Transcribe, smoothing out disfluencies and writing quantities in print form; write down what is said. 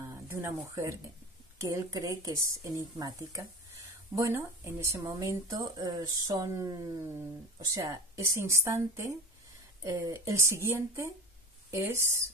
De una mujer que él cree que es enigmática. Bueno, en ese momento o sea, ese instante, el siguiente es